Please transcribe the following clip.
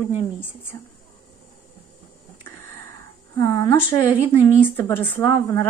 Грудня місяця. Наше рідне місто Берислав.